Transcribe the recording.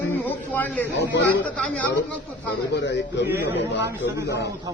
Hopes वाढले. अहो, बरोबर. तर आम्ही आलोच नसतो. बरोबर आहे, करू ना बाबा, करू ना.